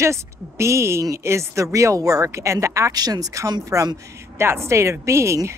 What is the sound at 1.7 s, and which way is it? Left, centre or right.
A woman's voice, right.